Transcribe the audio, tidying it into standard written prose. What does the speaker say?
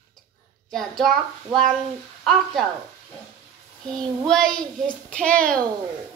The dog ran after. He waved his tail.